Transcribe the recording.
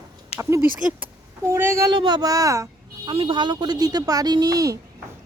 আপনি বিস্কিট পড়ে গেল বাবা, আমি ভালো করে দিতে পারিনি।